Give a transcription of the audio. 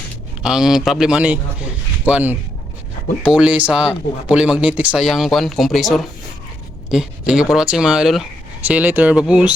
Ang problem ani kuan, pulley sa pulley magnetic sa iyang kuan compressor. Okay, thank you for watching, mga idol. See you later, babus.